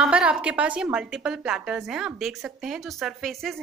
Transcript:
यहाँ पर आपके पास ये मल्टीपल प्लैटर्स हैं, आप देख सकते हैं जो सरफेसेस।